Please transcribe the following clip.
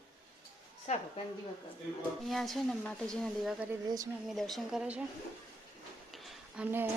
અહીંયા છે ને માતાજીના દીવા કરી દીધા છે, મમ્મી દર્શન કરે છે અને.